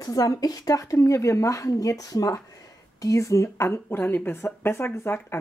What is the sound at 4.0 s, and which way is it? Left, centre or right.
Speech, left.